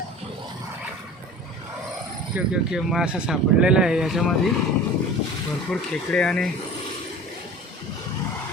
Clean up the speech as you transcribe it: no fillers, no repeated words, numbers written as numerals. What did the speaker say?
Okay, मासा सापडलेला आहे. याच्यामध्ये भरपूर खेकडे आणि.